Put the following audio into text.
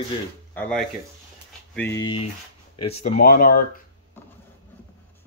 Do. I like it. It's the Monarch.